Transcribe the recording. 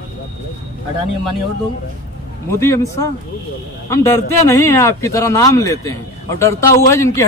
अडानी अंबानी और दो। मोदी, अमित शाह। हम डरते नहीं हैं आपकी तरह, नाम लेते हैं। और डरता हुआ है जिनकी।